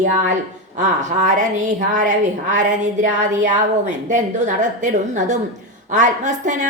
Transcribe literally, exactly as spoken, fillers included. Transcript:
ആഹാര നീഹാര വിഹാര നിദ്രാദിയാവും എന്തെന്തു നടത്തിടുന്നതും ആത്മസ്ഥന.